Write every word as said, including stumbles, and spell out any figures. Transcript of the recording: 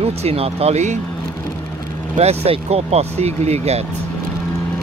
Luci Natali, lesz egy kopa Szigliget.